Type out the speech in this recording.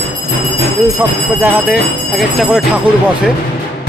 এই সব জায়গাতে এক একটা করে ঠাকুর বসে।